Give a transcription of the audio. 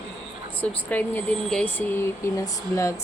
Subscribe niyo din guys si Pinas Vlogs.